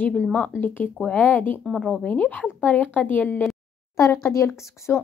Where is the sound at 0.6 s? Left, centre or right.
Left.